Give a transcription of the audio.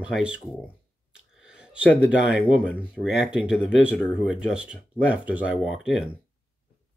High School, said the dying woman, reacting to the visitor who had just left as I walked in.